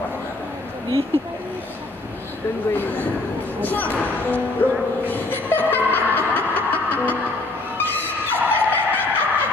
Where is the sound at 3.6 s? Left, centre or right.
Left.